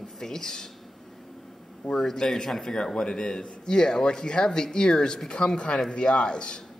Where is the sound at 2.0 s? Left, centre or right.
Centre; by 6.4 s left.